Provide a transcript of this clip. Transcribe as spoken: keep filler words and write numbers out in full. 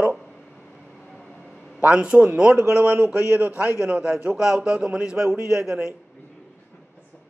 પાંચસો નોટ ગણવાનું કહીએ તો થાય કે ન થાય? ચોખા આવતા હોય તો મનીષભાઈ ઉડી જાય કે નહીં?